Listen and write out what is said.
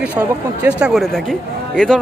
সর্বক্ষণ চেষ্টা করে থাকি এ ধরনের।